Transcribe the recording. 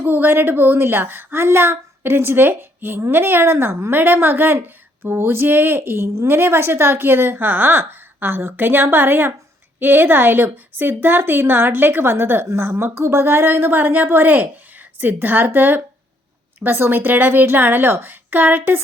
കൂകാനായിട്ട് പോകുന്നില്ല. അല്ല രഞ്ജിതേ, എങ്ങനെയാണ് നമ്മുടെ മകൻ പൂജയെ ഇങ്ങനെ വശത്താക്കിയത്? ആ, അതൊക്കെ ഞാൻ പറയാം. ഏതായാലും സിദ്ധാർത്ഥ് ഈ നാട്ടിലേക്ക് വന്നത് നമുക്ക് ഉപകാരം എന്ന് പറഞ്ഞാ പോരെ. സിദ്ധാർത്ഥ് ഇപ്പൊ സുമിത്രയുടെ വീട്ടിലാണല്ലോ. കറക്റ്റ്.